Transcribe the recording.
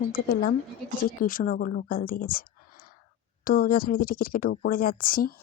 শুনতে পেলাম যে কৃষ্ণনগর লোকাল দিয়েছে। তো যথারীতি টিকিট কেটে উপরে যাচ্ছি।